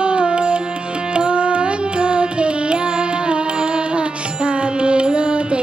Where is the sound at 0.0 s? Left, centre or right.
Right.